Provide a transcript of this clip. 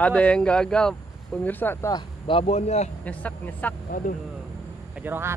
Ada yang gagal pemirsa tah babonnya. Nyesek, nyesek. Aduh. Kejerohan.